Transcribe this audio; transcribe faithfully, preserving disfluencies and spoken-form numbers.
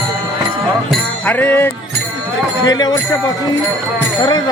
अरे, गेल्या वर्षापासून सरळ.